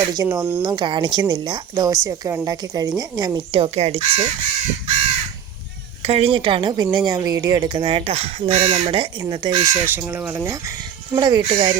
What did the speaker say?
അടിക്കുന്നൊന്നും കാണിക്കുന്നില്ല. ദോശയൊക്കെ ഉണ്ടാക്കി കഴിഞ്ഞ് ഞാൻ മിറ്റമൊക്കെ അടിച്ച് കഴിഞ്ഞിട്ടാണ് പിന്നെ ഞാൻ വീഡിയോ എടുക്കുന്നത് കേട്ടോ. അന്നേരം നമ്മുടെ ഇന്നത്തെ വിശേഷങ്ങൾ പറഞ്ഞാൽ നമ്മുടെ വീട്ടുകാർ.